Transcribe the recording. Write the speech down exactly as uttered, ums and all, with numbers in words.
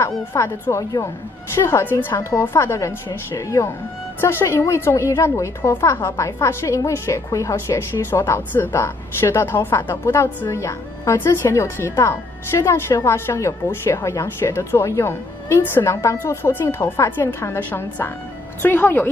乌发的作用，适合经常脱发的人群食用。这是因为中医认为脱发和白发是因为血亏和血虚所导致的，使得头发得不到滋养。而之前有提到，适量吃花生有补血和养血的作用，因此能帮助促进头发健康的生长。最后有一。